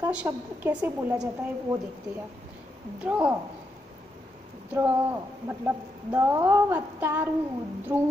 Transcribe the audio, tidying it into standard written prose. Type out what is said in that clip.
का शब्द कैसे बोला जाता है वो देखते हैं। द्र, द्र मतलब द वत्ता रु, द्रु।